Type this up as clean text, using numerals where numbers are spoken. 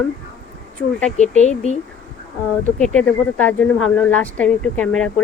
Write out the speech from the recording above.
চুলটা কেটেই দিই, তো কেটে দেবো। তো তার জন্য ভাবলাম লাস্ট টাইম একটু ক্যামেরা করে।